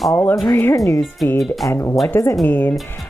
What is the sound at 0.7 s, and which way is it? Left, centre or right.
Speech, left.